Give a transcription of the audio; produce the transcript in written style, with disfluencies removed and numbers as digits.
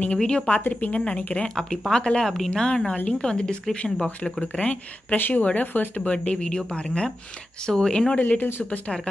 நீங்கள் வீடியோ பார்த்துருப்பீங்கன்னு நினைக்கிறேன். அப்படி பார்க்கல அப்படின்னா நான் லிங்க்கை வந்து டிஸ்கிரிப்ஷன் பாக்ஸில் கொடுக்குறேன். பிரஷிவோட first birthday video பாருங்கள். ஸோ என்னோட லிட்டில் சூப்பர் ஸ்டாருக்காக.